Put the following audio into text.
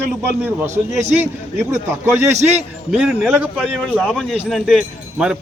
రూపాయలు మీరు వసూలు చేసి ఇప్పుడు తక్కువ చేసి మీరు నెలకు 15,000 లాభం చేసినంటే మరి.